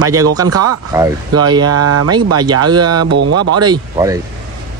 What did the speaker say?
Bà vợ ruột anh khó. Ừ. Rồi mấy bà vợ buồn quá bỏ đi. Bỏ đi.